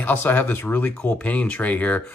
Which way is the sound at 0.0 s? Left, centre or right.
Left.